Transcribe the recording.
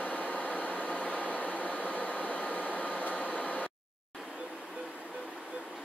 (no speech)